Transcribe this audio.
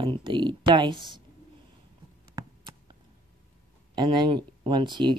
The dice. And then once you